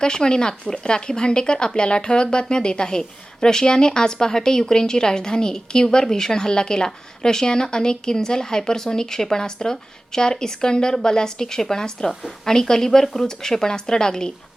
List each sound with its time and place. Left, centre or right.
0.0 s speech: centre